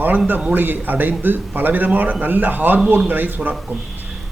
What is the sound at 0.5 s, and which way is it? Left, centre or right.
A man's voice, right.